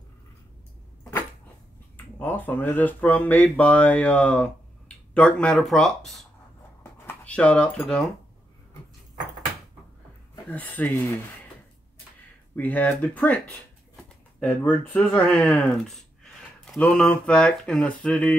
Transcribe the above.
Awesome. It is made by Dark Matter Props. Shout out to them. Let's see. We have the print. Edward Scissorhands. Little known fact, in the city